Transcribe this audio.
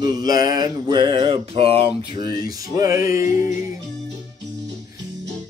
The land where palm trees sway.